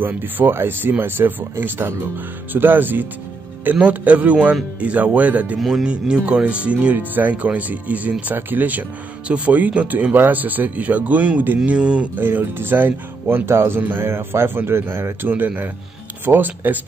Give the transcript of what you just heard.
And before I see myself for Instablog. So that's it. And not everyone is aware that the money, new currency, new redesign currency is in circulation. So for you not to embarrass yourself, if you are going with the new, redesign 1000 naira, 500 naira, 200 naira, first